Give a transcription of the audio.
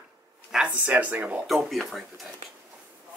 That's the saddest thing of all. Don't be a Frank the Tank.